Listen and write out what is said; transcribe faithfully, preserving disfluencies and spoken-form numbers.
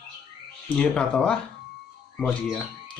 ᱱᱤᱭᱟᱹ ᱯᱮ ᱦᱟᱛᱟᱣᱟ, ᱢᱚᱡᱽ ᱜᱮᱭᱟ।